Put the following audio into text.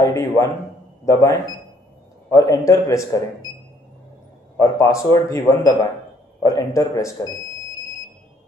ID 1 दबाएं और enter press करें और पासवर्ड भी 1 दबाएं और एंटर प्रेस करें।